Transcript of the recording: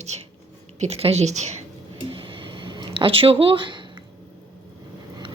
Підкажіть. А чого?